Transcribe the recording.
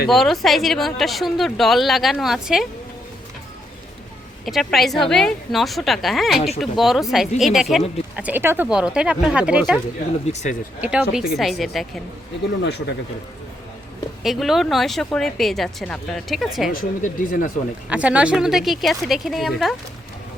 বড় সাইজের এবং একটা সুন্দর ডল লাগানো আছে। এটার প্রাইস হবে 900 টাকা। হ্যাঁ, এটা একটু বড় সাইজ। এই দেখেন। আচ্ছা, এটাও তো বড়, তাই না? আপনার হাতের এটা? এগুলো বিগ সাইজের। এটাও বিগ সাইজের, দেখেন। এগুলো 900 টাকা করে। এগুলো 900 করে পেয়ে যাচ্ছেন আপনারা, ঠিক আছে? 900-এর মধ্যে ডিজাইন আছে অনেক। আচ্ছা, 900-এর মধ্যে কি কি আছে দেখে নেই আমরা।